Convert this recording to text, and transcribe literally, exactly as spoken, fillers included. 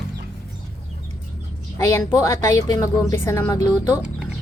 Ayan po, at tayo po mag-uumpisa na magluto.